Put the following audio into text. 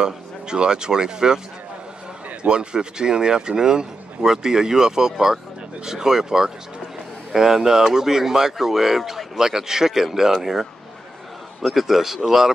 July 25th, 1:15 in the afternoon. We're at the UFO park, Sequoia Park, and we're being microwaved like a chicken down here. Look at this. A lot of